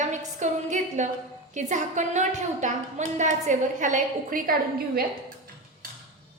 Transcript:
Mix करून घेतलं की झाकण न ठेवता मंद आचेवर ह्याला एक उकळी काढून घेऊयात.